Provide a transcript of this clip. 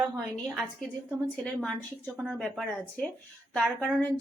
হয়নি। আজকে যেহেতু আমার ছেলের মানসিক চোকানোর ব্যাপার আছে, তার কারণে।